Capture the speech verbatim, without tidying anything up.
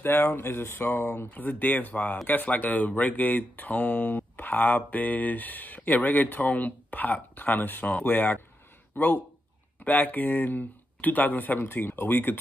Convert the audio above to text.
Down is a song, it's a dance vibe. I guess like a reggaeton pop-ish, yeah, reggaeton pop kind of song where I wrote back in two thousand seventeen, a week or